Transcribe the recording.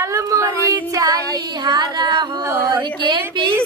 मरिचाई हरा हर के।